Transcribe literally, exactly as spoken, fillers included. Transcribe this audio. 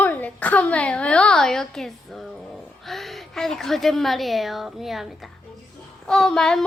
몰래카메라요 이렇게 했어요. 사실 거짓말이에요. 미안합니다. 어, 말.